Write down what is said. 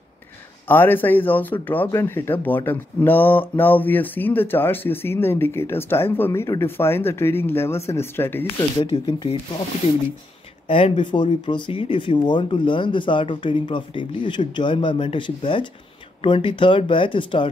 RSI is also dropped and hit a bottom. Now we have seen the charts, you've seen the indicators. Time for me to define the trading levels and strategies so that you can trade profitably. And before we proceed, if you want to learn this art of trading profitably, you should join my mentorship batch. 23rd batch starts.